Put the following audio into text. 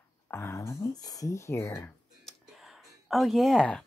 Let me see here. Oh, yeah.